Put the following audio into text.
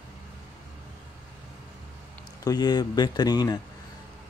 तो ये बेहतरीन है।